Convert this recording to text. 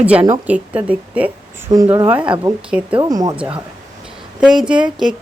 যেন কেকটা দেখতে সুন্দর হয় এবং খেতেও মজা হয়। তো এই যে কেক।